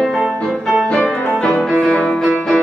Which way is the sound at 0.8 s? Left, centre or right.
Centre.